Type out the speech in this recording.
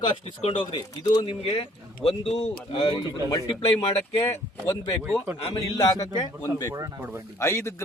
ಅಷ್ಟು ಇಸ್ಕೊಂಡು ಹೋಗ್ರಿ. ಇದು ನಿಮ್ಗೆ ಒಂದು ಮಲ್ಟಿಪ್ಲೈ ಮಾಡಕ್ಕೆ ಒಂದ್ ಬೇಕು, ಆಮೇಲೆ ಇಲ್ಲಿ ಹಾಕಕ್ಕೆ ಒಂದ್ ಬೇಕು. 5.